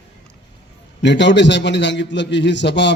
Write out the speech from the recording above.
नेटावटे साहेबांनी सांगितलं की ही सभा.